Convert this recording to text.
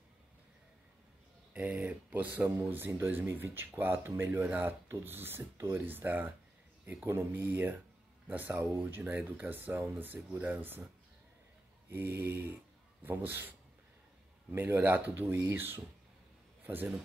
Possamos em 2024 melhorar todos os setores da economia, na saúde, na educação, na segurança. E vamos melhorar tudo isso, fazendo